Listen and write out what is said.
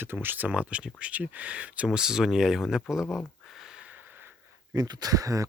Тому що це маточні кущі. В цьому сезоні я його не поливав. Він тут.